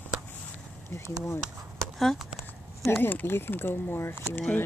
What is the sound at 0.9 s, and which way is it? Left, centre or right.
Speech, left.